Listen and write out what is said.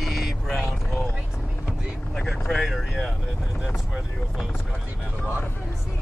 Deep round hole. Deep. Like a crater, yeah, and that's where the UFOs come in and out. Deep to the bottom.